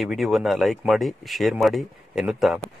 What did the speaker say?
ಈ ವಿಡಿಯೋವನ್ನು ಲೈಕ್ ಮಾಡಿ, ಶೇರ್ ಮಾಡಿ ಎನ್ನುತ್ತಾ.